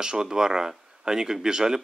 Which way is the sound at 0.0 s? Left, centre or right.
Right.